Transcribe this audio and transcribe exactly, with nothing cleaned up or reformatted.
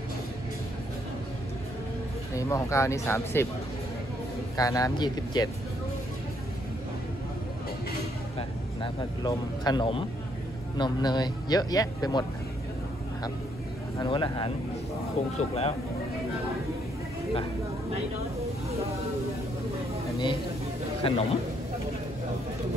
นี่หม้อหุงข้าวนี่สามสิบ กาน้ำยี่สิบเจ็ด ไปน้ำอัดลมขนม นมเนยเยอะแยะไปหมด ครับ อันนู้นอาหารปรุงสุกแล้ว ไป อันนี้ ขนม